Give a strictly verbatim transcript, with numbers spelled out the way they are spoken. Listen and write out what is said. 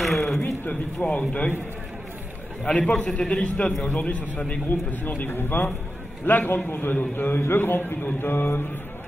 Huit victoires à Auteuil. À l'époque, c'était des listed, mais aujourd'hui, ce serait des groupes, sinon des groupes un. La Grande Course de d'Auteuil, le Grand Prix d'automne.